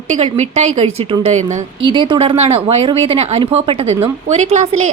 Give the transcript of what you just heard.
കുട്ടികൾ മിഠായി കഴിച്ചിട്ടുണ്ട് എന്ന്. ഇതേ തുടർന്നാണ് വയറുവേദന അനുഭവപ്പെട്ടതെന്നും ഒരു ക്ലാസ്സിലെ